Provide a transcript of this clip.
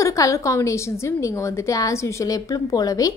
ஒரு கலர் காம்பினேஷன்ஸையும் நீங்கள் வந்துட்டு ஆஸ் யூஷுவல் எப்பவும் போலவே.